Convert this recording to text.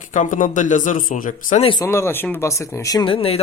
Kampın adı da Lazarus olacak mesela. Neyse, onlardan şimdi bahsetmiyorum. Şimdi neyden